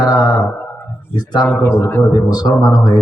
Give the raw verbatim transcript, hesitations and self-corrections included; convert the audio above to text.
ইসলাম কবুল করবে, মুসলমান হয়ে।